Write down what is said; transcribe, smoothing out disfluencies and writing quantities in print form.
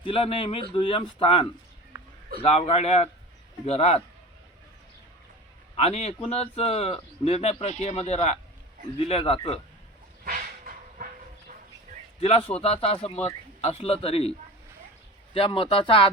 तिला नेहमी दुय्यम स्थान गावगाड्यात, घरात आणि एकूणच निर्णय प्रक्रियेमध्ये दिलं जातं. तिला स्वतःचं असं मत असलं तरी त्या मताचा.